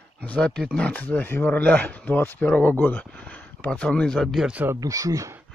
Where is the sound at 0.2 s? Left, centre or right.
Centre.